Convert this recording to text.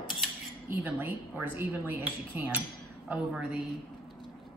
Evenly, or as evenly as you can, over the